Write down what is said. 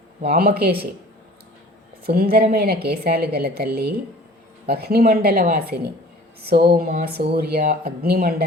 వామకేశి సుందరమైన కేశాలు గల తల్లి, వహ్నిమండల వాసిని, సోమ సూర్య అగ్నిమండల.